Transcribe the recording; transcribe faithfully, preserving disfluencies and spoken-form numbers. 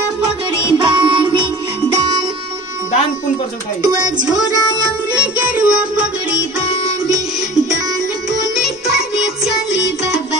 पगड़ी बांधी दान दान पुण्य पर से उठाइए। झोरा अउरी गेरुआ पगड़ी बांधी दान पुण्य करे चली बाबा।